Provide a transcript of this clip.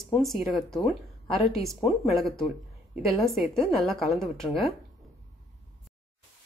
Spoon சீரகத்தூள், அரை teaspoon மிளகுத்தூள், இதெல்லாம் சேர்த்து நல்லா கலந்து விட்டுருங்க.